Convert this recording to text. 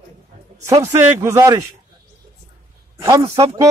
सबसे एक गुजारिश, हम सबको।